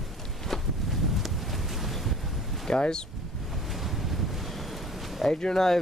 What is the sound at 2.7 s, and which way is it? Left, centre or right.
Speech, left.